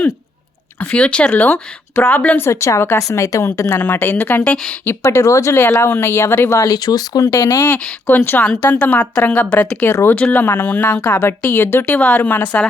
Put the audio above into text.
ఫ్యూచర్లో ప్రాబ్లమ్స్ వచ్చే అవకాశం అయితే ఉంటుందన్నమాట. ఎందుకంటే ఇప్పటి రోజులు ఎలా ఉన్నాయి, ఎవరి వాళ్ళు చూసుకుంటేనే కొంచెం అంతంత మాత్రంగా బ్రతికే రోజుల్లో మనం ఉన్నాం కాబట్టి ఎదుటి వారు మన సలహా.